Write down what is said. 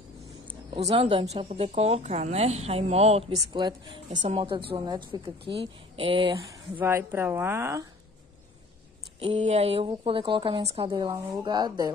Os andames para poder colocar, né? Aí moto, bicicleta, essa moto do Zoneto fica aqui, vai pra lá. E aí eu vou poder colocar minhas cadeiras lá no lugar dela.